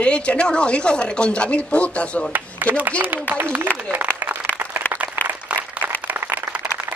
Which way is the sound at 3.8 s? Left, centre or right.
Right.